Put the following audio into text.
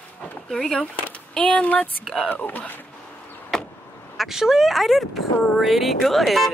There we go. And let's go. Actually, I did pretty good.